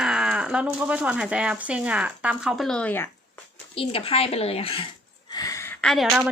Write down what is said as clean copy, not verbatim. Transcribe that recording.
แล้วนุ่นก็ไปถอนหายใจอะเซ็งอะตามเขาไปเลยอะ อินกับไพ่ไปเลยอะค่ะ อ่ะเดี๋ยวเรามา